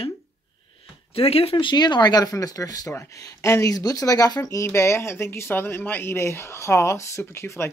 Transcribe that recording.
Did I get it from Shein or I got it from the thrift store? And these boots that I got from eBay, I think you saw them in my eBay haul. Super cute for like